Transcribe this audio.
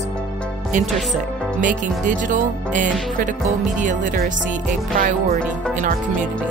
Intersect, making digital and critical media literacy a priority in our community.